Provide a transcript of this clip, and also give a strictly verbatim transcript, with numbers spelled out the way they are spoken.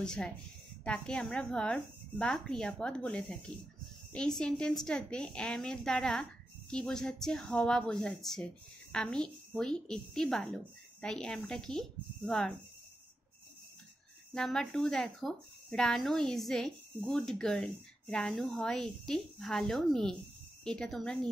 বোঝায়, তাকে আমরা ভার্ব বা ক্রিয়াপদ বলে থাকি। এই সেন্টেন্সটাতে অ্যাম এর দ্বারা কি বোঝাচ্ছে? হওয়া বোঝাচ্ছে। আমি হই একটি বালক, তাই অ্যামটা কি? Verb. Number two দেখো, Ranu is a good girl. Ranu হয় একটি ভালো মেয়ে। এটা তোমরা।